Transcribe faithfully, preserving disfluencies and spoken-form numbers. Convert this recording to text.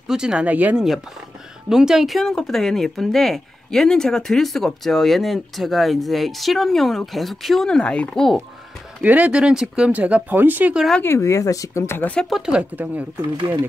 예쁘진 않아. 얘는 예뻐. 농장에 키우는 것보다 얘는 예쁜데 얘는 제가 드릴 수가 없죠. 얘는 제가 이제 실험용으로 계속 키우는 아이고, 얘네들은 지금 제가 번식을 하기 위해서 지금 제가 세 포트가 있거든요. 이렇게 루비엔.